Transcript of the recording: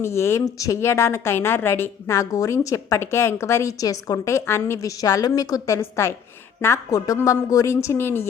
ఏం చెయ్యడానికైనా రెడీ. నా గురించి ఇప్పటికే ఎంక్వైరీ చేసుకుంటే అన్ని విషయాలు మీకు తెలుస్తాయి. నా కుటుంబం గురించి నేను.